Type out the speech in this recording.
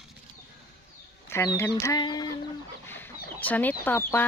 แทนแทนแทน ชนิดต่อไป